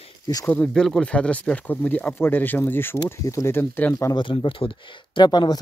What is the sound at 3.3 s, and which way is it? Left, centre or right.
Speech, left.